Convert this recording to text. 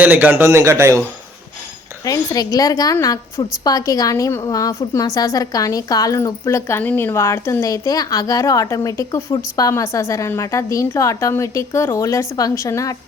గంట ఉంది ఇంకా టైం. ఫ్రెండ్స్, రెగ్యులర్గా నాకు ఫుడ్ స్పాకి కానీ ఫుడ్ మసాజర్ కానీ కాళ్ళు నొప్పులకు కానీ నేను వాడుతుంది అయితే Agaro automatic foot spa massager అనమాట. దీంట్లో automatic rollers function,